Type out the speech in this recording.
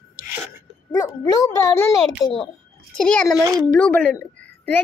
Blue balloon எடுத்துக்கணும். சரி, அந்த மாதிரி ப்ளூ பலூன்.